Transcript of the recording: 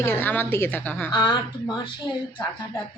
আমার দিকে তাকাও। হ্যাঁ। 8 মাসে এই কাঁথাটা।